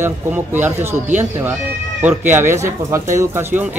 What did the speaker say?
Cómo cuidarse sus dientes, ¿va? Porque a veces por falta de educación.